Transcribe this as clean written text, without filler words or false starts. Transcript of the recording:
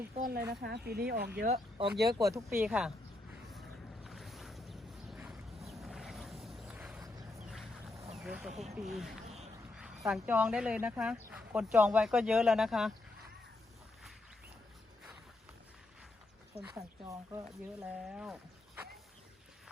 ทุกต้นเลยนะคะ ปีนี้ออกเยอะ ออกเยอะกว่าทุกปีค่ะ ออกเยอะกว่าทุกปี สั่งจองได้เลยนะคะ คนจองไว้ก็เยอะแล้วนะคะ คนสั่งจองก็เยอะแล้ว